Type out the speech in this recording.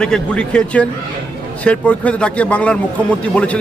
অনেকে গুলি খেয়েছেন, সেই পরীক্ষাতে ডাকিয়ে বাংলার মুখ্যমন্ত্রী বলেছেন।